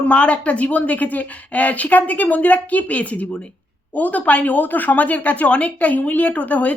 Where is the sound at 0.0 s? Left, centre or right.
Left.